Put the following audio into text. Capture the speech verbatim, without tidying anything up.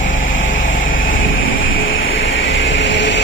(no speech)